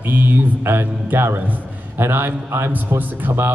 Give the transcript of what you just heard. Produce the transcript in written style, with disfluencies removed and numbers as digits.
Eve and Gareth, and I'm supposed to come out.